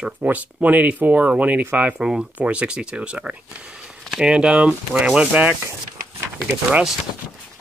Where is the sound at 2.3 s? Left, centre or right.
Right.